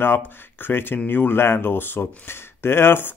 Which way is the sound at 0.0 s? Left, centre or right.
Left.